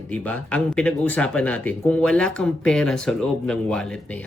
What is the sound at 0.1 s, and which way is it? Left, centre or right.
Speech, centre.